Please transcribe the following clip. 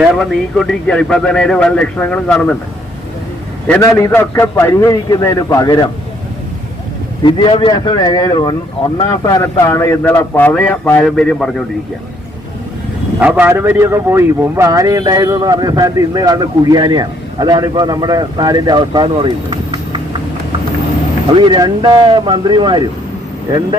കേരളം നീങ്ങിക്കൊണ്ടിരിക്കുകയാണ്. ഇപ്പൊ തന്നെ അതിന്റെ പല ലക്ഷണങ്ങളും കാണുന്നുണ്ട്. എന്നാൽ ഇതൊക്കെ പരിഹരിക്കുന്നതിന് പകരം വിദ്യാഭ്യാസ മേഖലയിൽ ഒന്നാം സ്ഥാനത്താണ് എന്നുള്ള പഴയ പാരമ്പര്യം പറഞ്ഞുകൊണ്ടിരിക്കുകയാണ്. ആ പാരമ്പര്യമൊക്കെ പോയി. മുമ്പ് ആനയുണ്ടായിരുന്നു എന്ന് പറഞ്ഞ സ്ഥാനത്ത് ഇന്ന് കാണുന്ന കുഴിയാനയാണ്. അതാണിപ്പോൾ നമ്മുടെ നാടിന്റെ അവസ്ഥ എന്ന് പറയുന്നത്. അപ്പൊ ഈ രണ്ട് മന്ത്രിമാരും രണ്ട്